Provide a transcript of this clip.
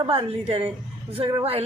बांधली त्याने, सगळं वाहिलं.